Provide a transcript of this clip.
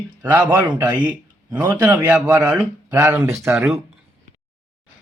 లాభాలుంటాయి. నూతన వ్యాపారాలు ప్రారంభిస్తారు.